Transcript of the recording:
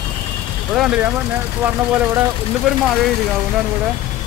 ഇവിടെ കണ്ടില്ലേ, ഞാൻ പറഞ്ഞ പോലെ ഇവിടെ ഇന്നിപ്പോൾ ഒരു മഴ പെയ്തിരിക്കണം, അതുകൊണ്ടാണ് ഇവിടെ.